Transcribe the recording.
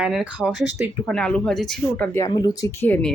আয়নের খাওয়া শেষ, তো একটুখানি আলু ভাজি ছিল, ওটা দিয়ে আমি লুচি খেয়ে নিই।